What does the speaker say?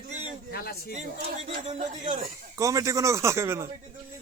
Committee কোনো কথা কইবে না।